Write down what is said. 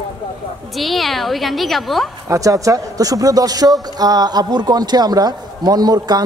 জি, ওই গানটি গাবো। আচ্ছা আচ্ছা, তো সুপ্রিয় দর্শক, আপুর কণ্ঠে আমরা মনমোর কান।